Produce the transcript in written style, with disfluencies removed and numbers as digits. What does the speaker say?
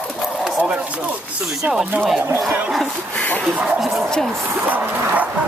So annoying. It's just so annoying.